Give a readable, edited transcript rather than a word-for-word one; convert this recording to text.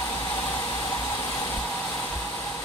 (no speech)